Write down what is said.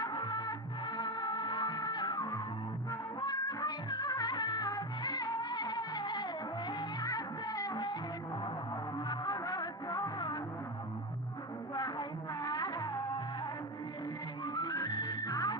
(no speech)